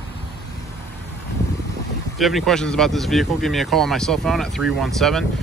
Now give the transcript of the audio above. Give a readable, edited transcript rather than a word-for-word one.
If you have any questions about this vehicle, give me a call on my cell phone at 317.